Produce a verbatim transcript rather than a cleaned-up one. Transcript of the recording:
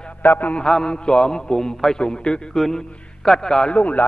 ตับหำจอมปุ่มไฟสุมตึกขึ้นกัดกาลุ่งหลา